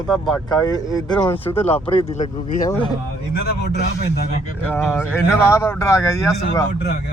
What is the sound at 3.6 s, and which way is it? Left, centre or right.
Speech, left.